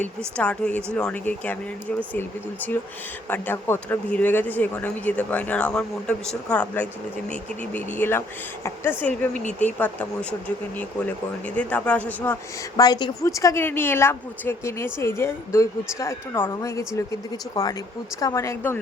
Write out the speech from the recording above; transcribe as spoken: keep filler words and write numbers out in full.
Selfie start হয়ে গেছিলো, অনেকের ক্যামেরা নিয়ে সবাই সেলফি তুলছিল। বাট দেখো কতটা ভিড় হয়ে গেছে, সেই কারণে আমি যেতে পারিনি। আর আমার মনটা ভীষণ খারাপ লাগছিলো যে মেয়েকে নিয়ে বেরিয়ে এলাম, একটা সেলফি আমি নিতেই পারতাম ঐশ্বর্যকে নিয়ে কোলে করে নিয়ে। দিয়ে তারপর আসার সময় বাড়ি থেকে ফুচকা কিনে নিয়ে এলাম। ফুচকা কিনে এসে এই যে দই ফুচকা একটু নরম হয়ে গেছিলো, কিন্তু কিছু করার নেই, ফুচকা মানে একদম।